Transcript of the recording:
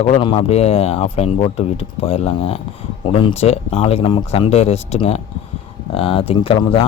கூட நம்ம அப்படியே ஆஃப்லைன் போட்டு வீட்டுக்கு போயிடலாங்க. முடிஞ்சிச்சு. நாளைக்கு நமக்கு சண்டே ரெஸ்ட்டுங்க. திங்கக்கிழமை தான்.